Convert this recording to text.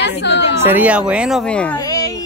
Sería bueno, bien.